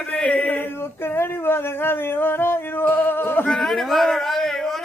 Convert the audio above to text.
ఒక్కనాడి బాధ కాదేమో నాయనో.